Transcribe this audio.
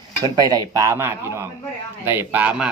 เพิ่นไปได้ปลามาพี่น้อง ได้ปลามา